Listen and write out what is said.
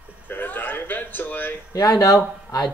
Gonna die eventually. Yeah, I know. I